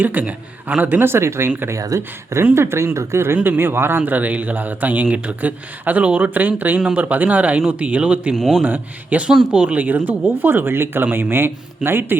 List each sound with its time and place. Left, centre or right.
0.0 s speech: right
1.0 s speech: right
1.7 s speech: right
2.0 s speech: right
3.3 s speech: right
3.6 s speech: right
6.7 s speech: centre
7.0 s speech: right
8.4 s a man's voice: centre
8.6 s speech: right